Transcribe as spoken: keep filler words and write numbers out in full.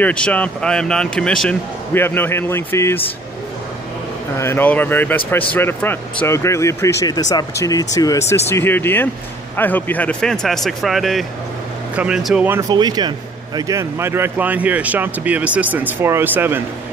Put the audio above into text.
Here at Schomp, I am non-commissioned. We have no handling fees uh, and all of our very best prices right up front. So greatly appreciate this opportunity to assist you here, Deanne. I hope you had a fantastic Friday coming into a wonderful weekend. Again, my direct line here at Schomp to be of assistance, four oh seven,